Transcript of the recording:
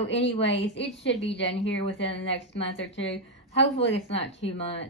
Anyways, it should be done here within the next month or two. Hopefully it's not 2 months.